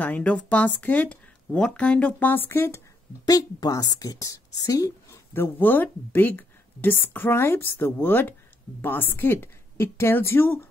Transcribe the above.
Kind of basket. What kind of basket? Big basket. See, the word big describes the word basket. It tells you